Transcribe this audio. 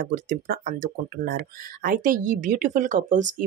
గుర్తింపును అందుకుంటున్నారు. అయితే ఈ బ్యూటిఫుల్ కపుల్స్ ఈ